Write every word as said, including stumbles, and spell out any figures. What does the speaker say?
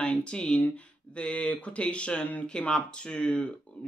nineteen, the quotation came up to